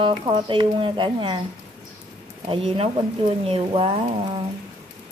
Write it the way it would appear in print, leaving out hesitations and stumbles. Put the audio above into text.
Kho tiêu nha cả nhà. Tại vì nấu canh chua nhiều quá.